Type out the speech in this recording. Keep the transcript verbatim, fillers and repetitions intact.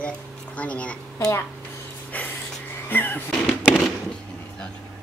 往里面了。哎呀。